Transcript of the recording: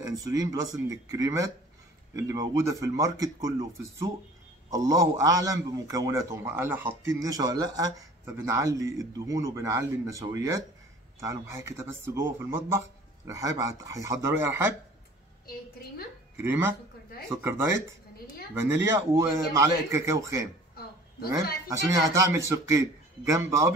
الانسولين. plus ان الكريمات اللي موجودة في ال market كله في السوق الله اعلم بمكوناتهم، هل حاطين نشا ولا لا، فبنعلي الدهون وبنعلي النشويات. تعالوا معايا كده بس جوه في المطبخ. رحاب هيحضروا إيه يا رحاب؟ إيه، كريمة، كريمة، سكر diet، سكر diet، فانيليا، فانيليا، ومعلقة كاكاو خام. تمام، عشان هي هتعمل شقين، جنب.